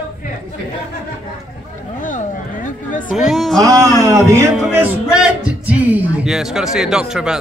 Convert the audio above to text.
Oh, the infamous red tea. Yeah, it's got to see a doctor about